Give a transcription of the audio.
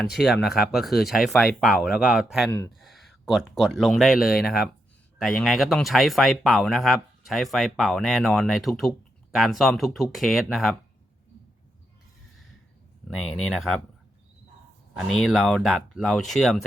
เชื่อมนะครับ ก็คือใช้ไฟเป่าแล้วก็เอาแท่น กดกดลงได้เลยนะครับ แต่ยังไงก็ต้องใช้ไฟเป่านะครับ ใช้ไฟเป่าแน่นอนในทุกๆ การซ่อมทุกๆเคสนะครับ นี่นะครับ อันนี้เราดัดเราเชื่อม